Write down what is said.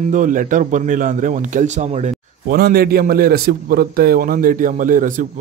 ಒಂದು ಲೆಟರ್ ಬರ್ನಿಲ್ಲ ಅಂದರೆ ಒಂದು ಕೆಲಸ ಮಾಡಿ, ಒಂದೊಂದು ATM ಅಲ್ಲಿ ರೆಸಿಪ್ಟ್ ಬರುತ್ತೆ, ಒಂದೊಂದು ATM ಅಲ್ಲಿ ರೆಸಿಪ್ಟ್.